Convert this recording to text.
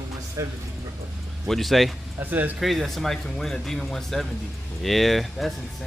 170, bro. What'd you say? I said it's crazy that somebody can win a Demon 170. Yeah. That's insane.